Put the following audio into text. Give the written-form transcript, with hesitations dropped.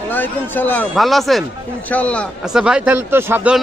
ওয়ালাইকুম সালাম। ভালো আছেন? ইনশাআল্লাহ। আচ্ছা ভাই, তাহলে তো সব ধরনের।